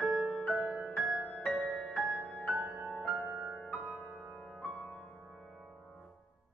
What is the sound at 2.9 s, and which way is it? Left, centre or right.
Music, centre.